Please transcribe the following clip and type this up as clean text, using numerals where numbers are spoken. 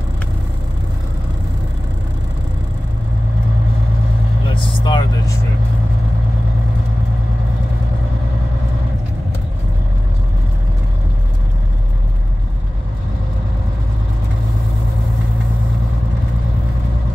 Let's start the trip.